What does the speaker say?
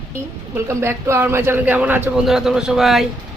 Welcome back to our my channel. কেমন আছো বন্ধুরা তোমরা সবাই?